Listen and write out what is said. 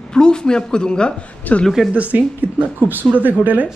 Proof मैं आपको दूंगा। Just look at the scene, कितना खूबसूरत एक होटल है।